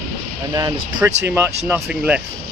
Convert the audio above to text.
And now there's pretty much nothing left.